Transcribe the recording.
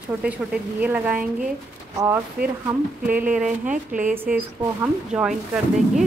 छोटे छोटे दिए लगाएंगे और फिर हम क्ले ले रहे हैं, क्ले से इसको हम जॉइन कर देंगे।